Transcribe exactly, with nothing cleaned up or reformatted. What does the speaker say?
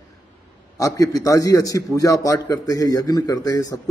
आपके पिताजी अच्छी पूजा पाठ करते हैं, यज्ञ करते हैं, सब कुछ।